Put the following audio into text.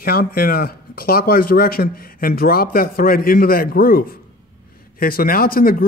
in a clockwise direction and drop that thread into that groove. Okay, so now it's in the groove.